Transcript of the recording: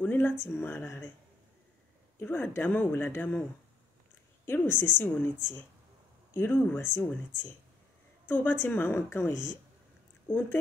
O ní láti mọ ara rẹ. Irú àdámọ̀ wo làdámọ̀ wọ̀? Irú ìṣesí wo ni tiẹ̀? Irú ìhùwàsí wo ni tiẹ̀? Tó o bá ti mọ àwọn nǹkan wọ̀nyí, ohun.